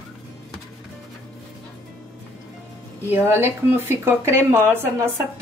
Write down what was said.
E olha como ficou cremosa a nossa